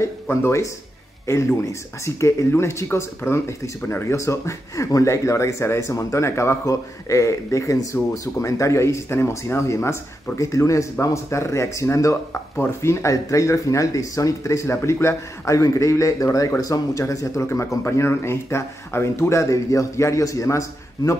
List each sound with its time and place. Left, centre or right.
0.0 s speech: left